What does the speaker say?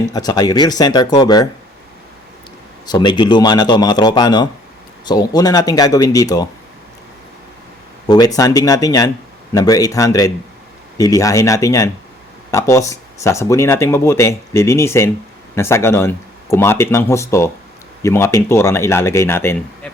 At saka yung rear center cover. So medyo luma na to mga tropa, no? So ang una natin gagawin dito, wet sanding natin yan, number 800, lilihahin natin yan. Tapos, sasabunin natin mabuti, lilinisin, nang sa ganon, kumapit ng husto yung mga pintura na ilalagay natin.